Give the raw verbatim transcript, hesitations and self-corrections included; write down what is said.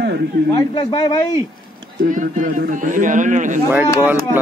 White plus bye भाई। एक run के लिए दोनों। White ball.